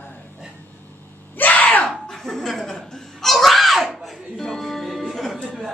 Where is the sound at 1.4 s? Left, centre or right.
Left.